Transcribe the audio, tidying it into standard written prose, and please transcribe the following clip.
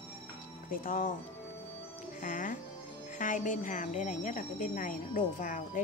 Cười to, há hai bên hàm đây này, nhất là cái bên này nó đổ vào đây.